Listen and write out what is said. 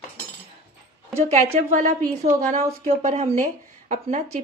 जो केचप वाला पीस होगा ना उसके ऊपर हमने अपना चिप्स।